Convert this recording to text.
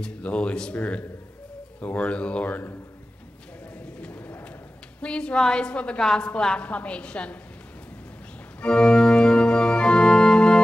The Holy Spirit. The word of the Lord. Please rise for the gospel acclamation.